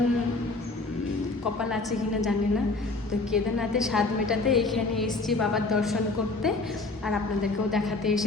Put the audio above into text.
কপাল আছে কিনা জানি না। তো কেদারনাথে স্বাদ মেটাতে এখানে এসেছি বাবার দর্শন করতে, আর আপনাদেরকেও দেখাতে এসে।